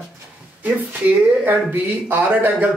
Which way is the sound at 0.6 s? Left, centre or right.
Right.